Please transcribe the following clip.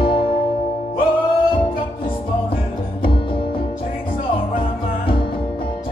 Woke up this morning, chainsaw around my.